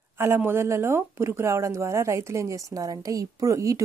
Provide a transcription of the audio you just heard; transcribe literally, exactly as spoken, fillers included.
అలా మొదళ్లలో పురుగు రావడం ద్వారా రైతులు ఏం చేస్తున్నారంటే ఇప్పుడు ఈ